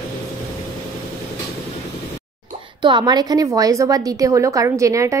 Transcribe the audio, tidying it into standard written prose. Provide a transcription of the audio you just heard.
তো আমার এখানে ভয়েস ওভার দিতে হলো, কারণ জেনারেটর।